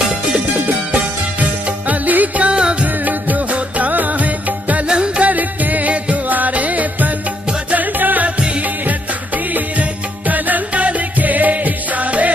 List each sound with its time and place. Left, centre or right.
0.9 s music: right
3.1 s music: right
4.8 s music: right
5.2 s music: right
8.4 s music: right
8.6 s music: right